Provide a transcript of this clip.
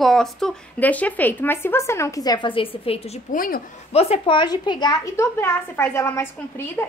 Gosto deste efeito, mas se você não quiser fazer esse efeito de punho, você pode pegar e dobrar. Você faz ela mais comprida.